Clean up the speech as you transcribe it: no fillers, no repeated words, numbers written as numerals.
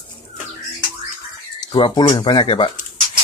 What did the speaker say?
20 yang banyak ya, Pak.